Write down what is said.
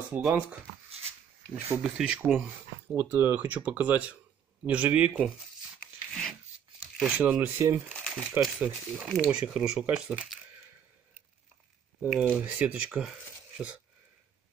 Луганск. Значит, по быстрячку. Вот хочу показать нержавейку. Толщина 0,7. Здесь качество, ну, очень хорошего качества. Сеточка. Сейчас.